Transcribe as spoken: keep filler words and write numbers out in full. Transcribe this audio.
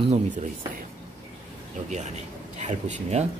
암놈이 들어있어요. 여기 안에 잘 보시면.